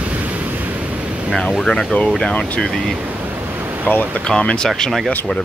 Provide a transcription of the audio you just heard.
Now we're gonna go down to the, call it the common section, I guess, whatever.